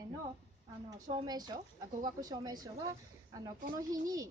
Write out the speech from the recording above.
の証明書、合格証明書はこの日に。